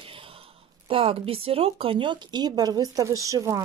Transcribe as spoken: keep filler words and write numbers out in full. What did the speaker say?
Так, бисерок, конек и барвиста вишиванка.